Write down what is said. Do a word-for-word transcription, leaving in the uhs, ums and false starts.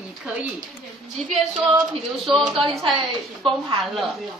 你可以，即便说，比如说高丽菜崩盘了。